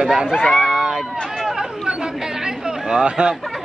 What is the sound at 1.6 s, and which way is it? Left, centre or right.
Chatter, centre.